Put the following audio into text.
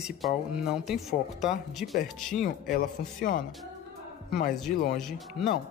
Principal não tem foco, tá? De pertinho ela funciona, mas de longe não.